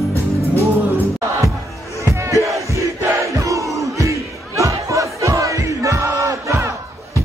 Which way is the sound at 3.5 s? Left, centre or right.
Right.